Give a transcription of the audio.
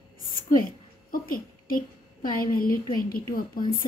square. Okay, take pi value 22 upon.